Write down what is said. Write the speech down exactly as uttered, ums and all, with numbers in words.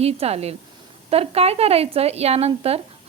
चालेल. तर काय करायचं यानंतर?